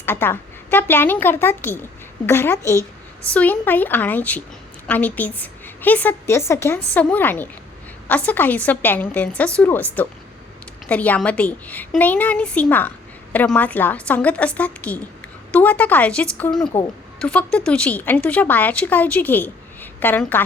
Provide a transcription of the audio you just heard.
आता त्या प्लॅनिंग करतात की घरात एक सुईनबाई आणायची आणि तीच हे सत्य सगळ्यांसमोर आणेल, असं काहीसं प्लॅनिंग त्यांचं सुरू असतं. तर यामध्ये नैना आणि सीमा रमातला सांगत असतात की तू आता काळजीच करू नको, तू फक्त तुझी आणि तुझ्या बाळाची काळजी घे, कारण काही.